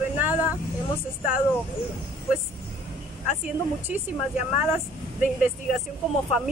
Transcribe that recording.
Nada, hemos estado pues haciendo muchísimas llamadas de investigación como familia.